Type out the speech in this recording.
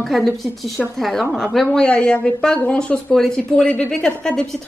Donc هاد le petit t-shirt هذا, vraiment il y avait pas grand chose pour les filles. Pour les bébés كتلقى des petits.